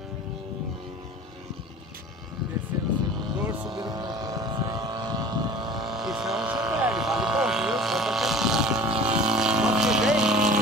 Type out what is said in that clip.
Descendo sem motor, subindo com motor. Isso aí. Isso é um Chandelle, vale ponto, viu? Só pra te avisar. Quanto que vem?